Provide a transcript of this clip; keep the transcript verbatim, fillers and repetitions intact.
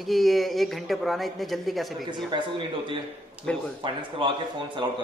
कि ये एक घंटे पुराना इतने जल्दी कैसे बिक गया? किसी को पैसों की नीड होती है तो बिल्कुल। फाइनेंस करवा के phone sell out.